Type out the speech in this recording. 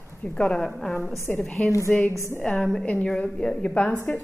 If you've got a set of hen's eggs in your basket,